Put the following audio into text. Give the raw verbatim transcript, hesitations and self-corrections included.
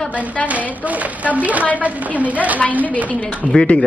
बनता है तो तब भी हमारे पास इसकी हमेशा लाइन में वेटिंग रहती है। वेटिंग।